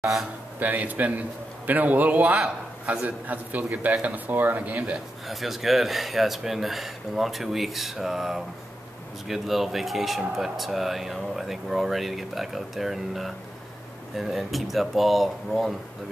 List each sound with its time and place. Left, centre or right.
0.0 s speech: centre
0.6 s a man's voice: right
5.3 s speech: centre